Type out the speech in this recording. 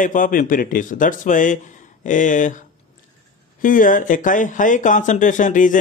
Type of impurities. That's why here a high concentration region.